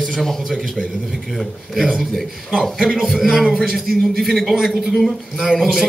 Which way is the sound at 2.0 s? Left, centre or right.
Centre.